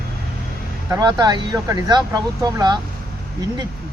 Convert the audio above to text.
తర్వాత ఈ యొక్క నిజాం ప్రభుత్వంలో ఇన్ని